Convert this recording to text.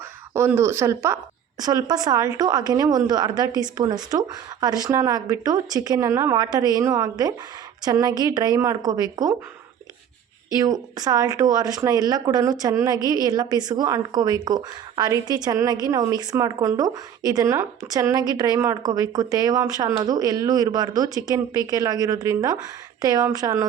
ಒಂದು ಸ್ವಲ್ಪ ಸ್ವಲ್ಪ ಸಾಲ್ಟು, ಹಾಗೆಯೇ ಒಂದು ಅರ್ಧ ಟೀ ಸ್ಪೂನಷ್ಟು ಅರಿಶಿನ ಹಾಕ್ಬಿಟ್ಟು ಚಿಕನನ್ನು ವಾಟರ್ ಏನೂ ಹಾಕದೆ ಚೆನ್ನಾಗಿ ಡ್ರೈ ಮಾಡ್ಕೋಬೇಕು. ಇವು ಸಾಲ್ಟು, ಅರಿಶಿನ ಎಲ್ಲ ಕೂಡ ಚೆನ್ನಾಗಿ ಎಲ್ಲ ಪೀಸಿಗೂ ಅಂಟ್ಕೋಬೇಕು. ಆ ರೀತಿ ಚೆನ್ನಾಗಿ ನಾವು ಮಿಕ್ಸ್ ಮಾಡಿಕೊಂಡು ಇದನ್ನು ಚೆನ್ನಾಗಿ ಡ್ರೈ ಮಾಡ್ಕೋಬೇಕು. ತೇವಾಂಶ ಅನ್ನೋದು ಎಲ್ಲೂ ಇರಬಾರ್ದು. ಚಿಕನ್ ಪಿಕೆಲ್ ಆಗಿರೋದ್ರಿಂದ ತೇವಾಂಶ ಅನ್ನೋದು.